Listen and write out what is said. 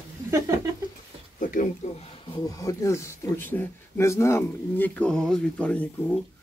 Tak jenom hodně stručně. Neznám nikoho z výtvarníků,